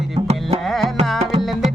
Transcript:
சிரிப்பில்ல நான் விழுந்து.